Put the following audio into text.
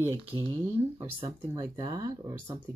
A game or something like that, or something.